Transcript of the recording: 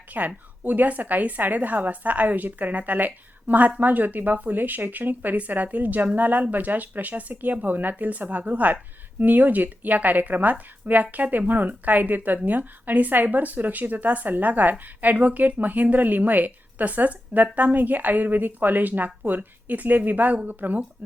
व्याख्यान उद्या सकाळी 10:30 वाजता आयोजित करण्यात आलंय. महात्मा ज्योतिबा फुले शैक्षणिक परिसरातील जमनालाल बजाज प्रशासकीय भवनातील सभागृहात नियोजित या कार्यक्रमात व्याख्याते म्हणून कायदेतज्ज्ञ आणि सायबर सुरक्षितता सल्लागार ॲडव्होकेट महेंद्र लिमये तसंच दत्ता मेघे आयुर्वेदिक कॉलेज, नागपूर इथले विभाग प्रमुख.